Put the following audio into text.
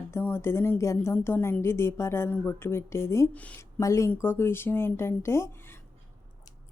అర్థమవుతుంది. నేను గంధంతోనండి దీపారాధన బొట్లు పెట్టేది. మళ్ళీ ఇంకొక విషయం ఏంటంటే.